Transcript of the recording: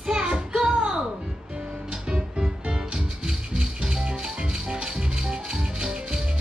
Set, go!